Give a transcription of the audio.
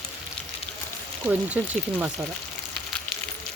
కొంచెం చికెన్ మసాలా.